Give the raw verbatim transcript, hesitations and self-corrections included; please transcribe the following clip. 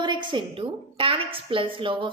X into tan x plus log of.